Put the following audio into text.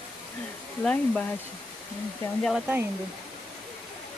Lá embaixo. Não sei onde ela tá indo.